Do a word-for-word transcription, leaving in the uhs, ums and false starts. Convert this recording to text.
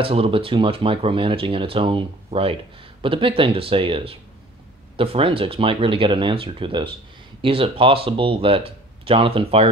That's a little bit too much micromanaging in its own right. But the big thing to say is, the forensics might really get an answer to this. Is it possible that Jonathan fired